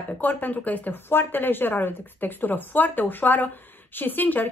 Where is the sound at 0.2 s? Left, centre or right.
Left.